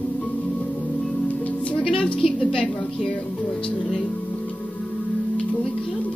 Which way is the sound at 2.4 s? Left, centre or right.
Left.